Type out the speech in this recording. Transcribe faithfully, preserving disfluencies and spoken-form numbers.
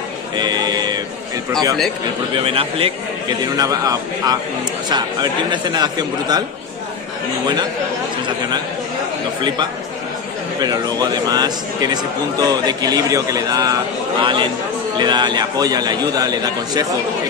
Eh, el propio Affleck. El propio Ben Affleck, que tiene una... A, a, o sea, a ver, tiene una escena de acción brutal, muy buena, sensacional, nos flipa, pero luego además tiene ese punto de equilibrio que le da a Allen, le da, le apoya, le ayuda, le da consejo.